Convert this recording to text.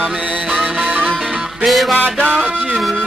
Babe, why don't you?